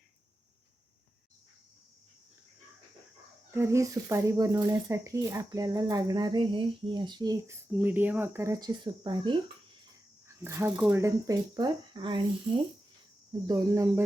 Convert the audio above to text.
तर ही सुपारी बनवण्यासाठी आपल्याला लागणार आहे ही अशी एक मीडियम आकाराची सुपारी, हा गोल्डन पेपर आणि हे 2 नंबर.